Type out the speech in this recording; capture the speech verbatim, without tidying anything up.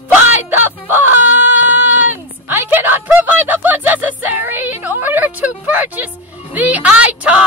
Find the funds! I cannot provide the funds necessary in order to purchase the item!